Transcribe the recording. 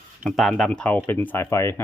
น้ำตาลดำเทาเป็นสายไฟ